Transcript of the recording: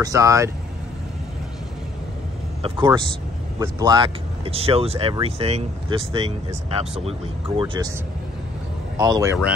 Side. Of course, with black, it shows everything. This thing is absolutely gorgeous all the way around.